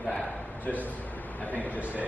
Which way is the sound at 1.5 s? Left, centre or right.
Left.